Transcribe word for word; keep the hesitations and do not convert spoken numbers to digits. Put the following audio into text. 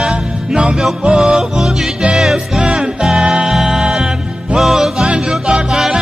Não vê o povo de Deus cantar. Os anjos tocarão.